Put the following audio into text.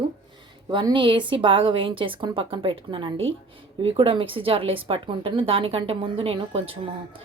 ఇవన్నీ వేసి బాగా వేయించేసుకొని పక్కన పెట్టుకున్నానండి. ఇవి కూడా మిక్సీ జార్లో వేసి పట్టుకుంటాను. దానికంటే ముందు నేను కొంచెము